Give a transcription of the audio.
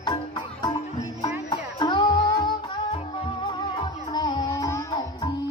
Lungamu neng endi?